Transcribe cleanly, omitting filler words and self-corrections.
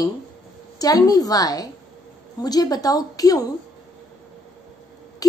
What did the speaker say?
Tell me why, मुझे बताओ क्यों।